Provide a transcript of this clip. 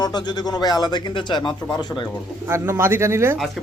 নটটা যদি কোনো ভাই আলাদা কিনতে চায় মাত্র 1200 টাকা পড়বো। আর মাদিটা নিলে? আজকে।